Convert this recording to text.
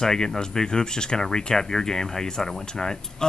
Getting those big hoops, just kind of recap your game, how you thought it went tonight.